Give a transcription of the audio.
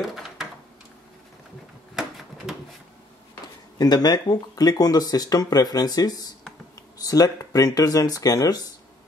In the MacBook, click on the System Preferences, select Printers and Scanners.